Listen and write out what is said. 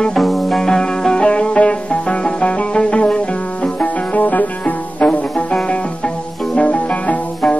(no speech)